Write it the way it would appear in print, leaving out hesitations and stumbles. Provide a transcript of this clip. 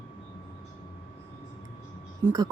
ఇంకా.